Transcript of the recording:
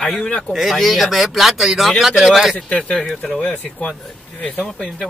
Hay una compañía. Sí, que me dé plata, y no da plata. Mire, Te lo voy a decir, te lo voy a decir cuando estamos pendientes.